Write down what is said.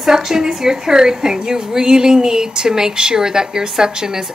Suction is your third thing. You really need to make sure that your suction is